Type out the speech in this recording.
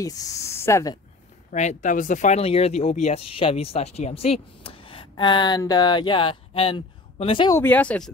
7, right? That was the final year of the OBS Chevy slash GMC. And yeah, and when they say OBS, it's